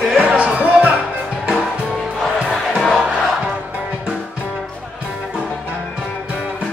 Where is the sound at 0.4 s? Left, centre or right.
Right.